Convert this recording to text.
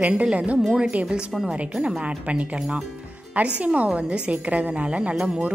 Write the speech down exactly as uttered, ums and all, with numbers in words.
ரெண்டுலேருந்து மூணு table spoon வரைக்கும் நம்ம ஆட் பண்ணிக்கலாம். அரிசி மாவு வந்து சேர்க்கறதுனால நல்லா மொறு